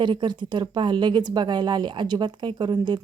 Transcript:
तरी करते तर पहा लगेच बघायला आले, अजिबात काही करून देत.